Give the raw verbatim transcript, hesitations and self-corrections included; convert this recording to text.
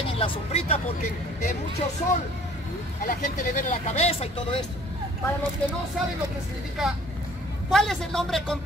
En la sombrita porque hay mucho sol, a la gente le duele la cabeza y todo esto. Para los que no saben lo que significa, ¿cuál es el nombre completo?